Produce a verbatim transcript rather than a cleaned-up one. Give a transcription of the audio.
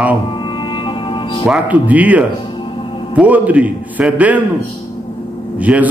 Quatro dias, podre, fedendo. Jesus.